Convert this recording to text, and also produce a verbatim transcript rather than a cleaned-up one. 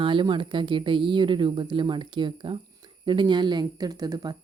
നാല് മടക്കാക്കിയിട്ട് ഈ ഒരു രൂപത്തിൽ മടക്കി വെക്കുക. എന്നിട്ട് ഞാൻ ലെങ്ത് എടുത്തത് പത്ത്.